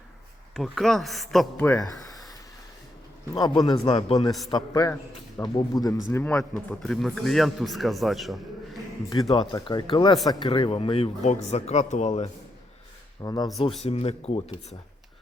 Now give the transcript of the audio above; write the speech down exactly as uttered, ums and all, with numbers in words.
Поки стопе. Ну, або не знаю, або не стопе, або будемо знімати, але потрібно клієнту сказати, що біда така. І колеса криво, ми її в бок закатували, вона зовсім не котиться.